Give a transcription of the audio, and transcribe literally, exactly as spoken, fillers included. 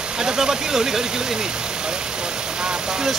Ada berapa kilo nih kalau di kilo ini? Kilo.